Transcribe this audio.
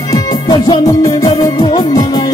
Ben canımı veririm bana.